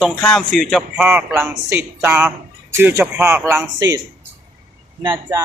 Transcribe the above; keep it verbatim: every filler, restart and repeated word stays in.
ตรงข้ามฟิวเจอร์พาร์ครังสิตจ้าฟิวเจอร์พาร์ครังสิต นะจ๊ะ.